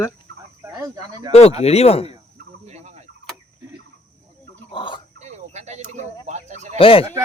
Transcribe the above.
ও গেড়ি ভাঙা। হয়ে।